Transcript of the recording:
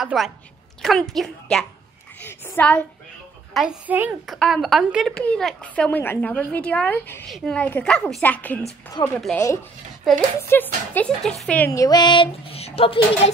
Out of the way. Come, you, yeah. So I think I'm gonna be like filming another video in like a couple seconds probably. But this is just filling you in. Probably you guys.